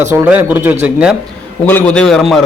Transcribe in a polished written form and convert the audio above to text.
சொல்கிறேன், குறித்து வச்சுக்கோங்க, உங்களுக்கு உதவிகரமாக.